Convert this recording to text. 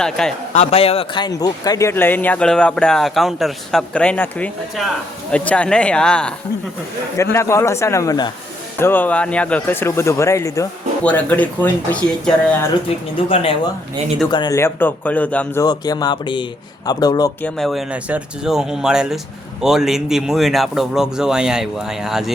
ખાય આ ભાઈ હવે ખાઈને ભૂખ કાઢી, એટલે એની આગળ હવે આપણે આ કાઉન્ટર સાફ કરાવી નાખવી. અચ્છા નહીં, હા કરી નાખો. હાલો સાના મના. જો હવે આની આગળ કચરું બધું ભરાઈ લીધું. બપોરે ઘડી ખોઈને પછી અત્યારે આ ઋત્વિકની દુકાને આવ્યો ને એની દુકાને લેપટોપ ખોલ્યું, તો આમ જોવો કેમ આપણો વ્લોગ કેમ આવ્યો એને સર્ચ જો હું મળેલું ઓલ હિન્દી મૂવી ને આપણો વ્લોગ જો અહીંયા આવ્યો, અહીંયા.